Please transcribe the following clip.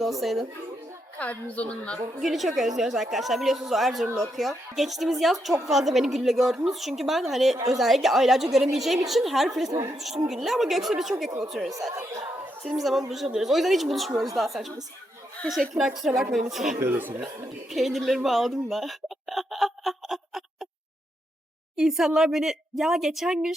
Olsaydı. Kalbimiz onunla. Gül'ü çok özlüyoruz arkadaşlar. Biliyorsunuz o Erzurum'da okuyor. Geçtiğimiz yaz çok fazla beni Gül'le gördünüz. Çünkü ben hani özellikle aylarca göremeyeceğim için her fırsatımı buluştum Gül'le ama Göksu'yla biz çok yakın oturuyoruz zaten. İstediğimiz zaman buluşabiliyoruz. O yüzden hiç buluşmuyoruz, daha saçması. Teşekkürler, kusura bakmayın lütfen. Afiyet olsun. Peynirlerimi aldım da. İnsanlar beni ya geçen gün.